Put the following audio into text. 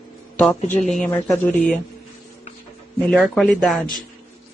Top de linha mercadoria. Melhor qualidade.